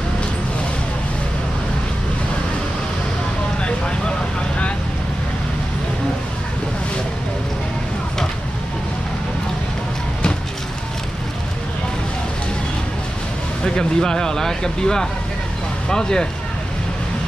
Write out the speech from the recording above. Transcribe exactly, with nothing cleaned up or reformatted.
你咸猪肉晓，来咸猪肉，包姐。